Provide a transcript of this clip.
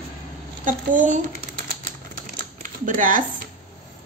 Tepung beras.